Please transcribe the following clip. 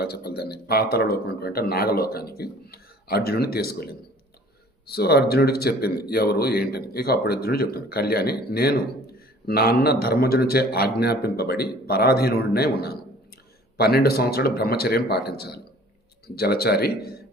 చెప్పాలి దాన్ని, పాతాళలోకం అంటే నాగలోకానికి అర్జునుడిని తీసుకెళ్ళింది. సో అర్జునుడికి చెప్పింది ఎవరు ఏంటని. ఇక అప్పుడు అర్జునుడు చెప్తున్నాడు, కళ్యాణి, నేను నాన్న ధర్మజునిచే ఆజ్ఞాపింపబడి పరాధీనుడినే ఉన్నాను. 12 సంవత్సరాలు బ్రహ్మచర్యం పాటించాలి. జలచారి.